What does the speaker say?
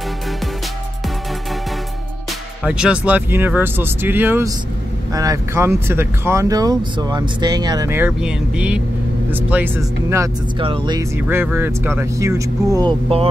I just left Universal Studios and I've come to the condo, so I'm staying at an Airbnb. This place is nuts. It's got a lazy river, it's got a huge pool, bar.